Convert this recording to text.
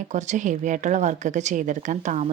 കുറച്ച് ഹെവി ആയിട്ടുള്ള വർക്കൊക്കെ ചെയ്തെടുക്കാൻ താമസം.